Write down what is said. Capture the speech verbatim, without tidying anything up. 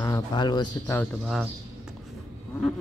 పాలు పోస్తే తాగుతావా?